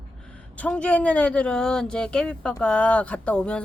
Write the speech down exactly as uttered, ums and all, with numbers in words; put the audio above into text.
청주에 있는 애들은 이제 깨비빠가 갔다 오면서.